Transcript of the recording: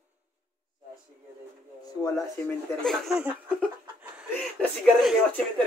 Sa sigarilyo. So, wala sementeryo. Sa sigarilyo, sementeryo.